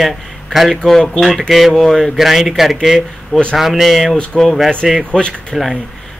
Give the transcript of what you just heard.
खल को कूट के वो ग्राइंड करके वो सामने उसको वैसे खुश्क खिलाएं।